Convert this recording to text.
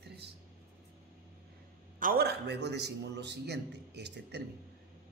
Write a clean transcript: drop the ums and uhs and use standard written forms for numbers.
3. Ahora, luego decimos lo siguiente, este término.